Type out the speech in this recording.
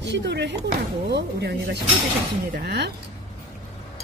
시도를 해보라고 우리 언니가 시켜주셨습니다.